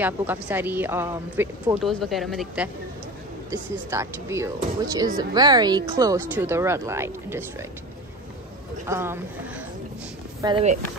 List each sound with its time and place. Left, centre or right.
0.0 s a woman's voice: centre
8.8 s a woman's voice: centre
10.4 s speech: right